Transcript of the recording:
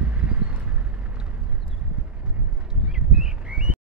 (no speech)